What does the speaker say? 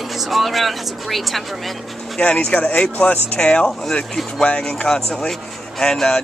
He's all around, has a great temperament. Yeah, and he's got an A-plus tail that keeps wagging constantly, and